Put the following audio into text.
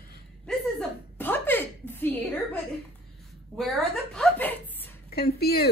This is a puppet theater, but where are the puppets? Confused.